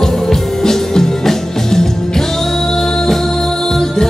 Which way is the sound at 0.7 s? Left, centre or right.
Centre.